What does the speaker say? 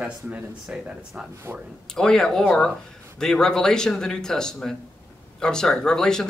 Testament and say that it's not important. Oh yeah, or the revelation of the New Testament. I'm sorry, the revelation of